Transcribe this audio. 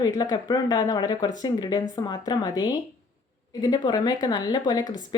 വീട്ടിലൊക്കെ എപ്പോഴും ഉണ്ടാകുന്ന വളരെ കുറച്ച് ഇൻഗ്രീഡിയൻസ് മാത്രം മതി. ഇതിന്റെ പുറമേയൊക്കെ നല്ല പോലെ ക്രിസ്പി.